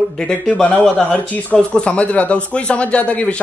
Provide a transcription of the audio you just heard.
Detective बना हुआ था, हर चीज का उसको समझ रहा था, उसको ही समझ जाता कि विशाल।